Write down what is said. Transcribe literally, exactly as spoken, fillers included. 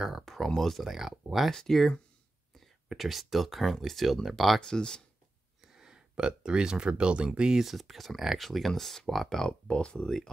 There are promos that I got last year, which are still currently sealed in their boxes. But the reason for building these is because I'm actually gonna swap out both of the